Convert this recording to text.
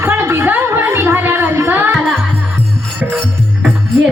पण बिदरहून निघाल्यानंतर आला.